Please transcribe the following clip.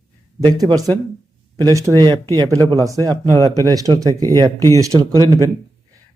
দেখতে পাচ্ছেন, প্লে স্টোরে এই অ্যাপটি অ্যাভেলেবল আছে। আপনারা প্লে স্টোর থেকে এই অ্যাপটি ইনস্টল করে নেবেন।